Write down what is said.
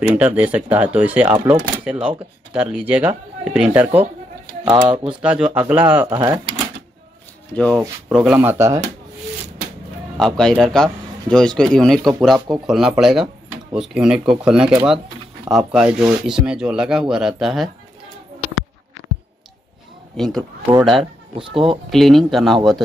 Printer दे सकता है। तो इसे आप लोग इसे लॉक कर लीजिएगा प्रिंटर को। और उसका जो अगला है जो प्रॉब्लम आता है आपका एरर का, जो इसको यूनिट को पूरा आपको खोलना पड़ेगा। उस यूनिट को खोलने के बाद आपका जो इसमें जो लगा हुआ रहता है इंक पाउडर, उसको क्लीनिंग करना होगा। तो।